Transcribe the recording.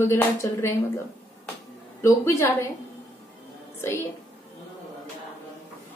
वगैरह चल रहे हैं, मतलब लोग भी जा रहे हैं, सही है।